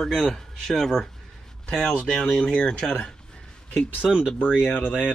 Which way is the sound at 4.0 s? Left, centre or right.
Centre.